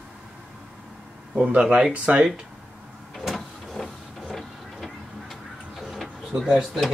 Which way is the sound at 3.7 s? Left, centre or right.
Centre.